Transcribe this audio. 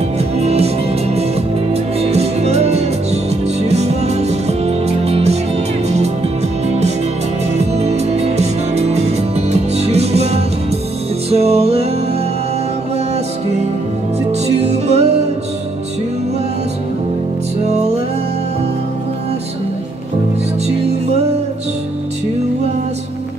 Too much to ask. To ask. It's all I'm asking. Is it too much to ask? It's all I'm asking. It's too much to ask.